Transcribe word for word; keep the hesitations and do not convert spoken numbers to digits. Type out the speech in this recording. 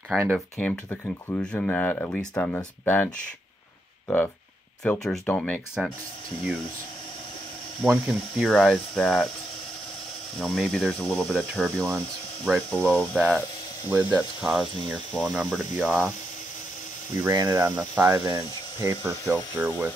kind of came to the conclusion that at least on this bench, the filters don't make sense to use. One can theorize that, you know, maybe there's a little bit of turbulence right below that lid that's causing your flow number to be off. We ran it on the five inch paper filter with